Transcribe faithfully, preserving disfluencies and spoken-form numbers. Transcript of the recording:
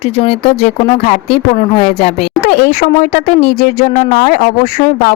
জনিত যে কোনো ঘাটতি পূরণ হয়ে যাবে। তো এই সময়টাতে নিজের জন্য নয়, অবশ্যই।